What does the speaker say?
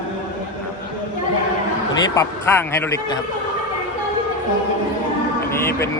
ตัวนี้ปรับข้างไฮดรอลิกนะครับ อันนี้เป็น